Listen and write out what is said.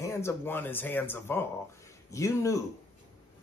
Hands of one is hands of all. You knew.